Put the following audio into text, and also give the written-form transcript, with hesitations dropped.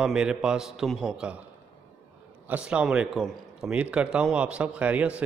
मेरे पास तुम हो का। अस्सलाम वालेकुम, उम्मीद करता हूँ आप सब खैरियत से।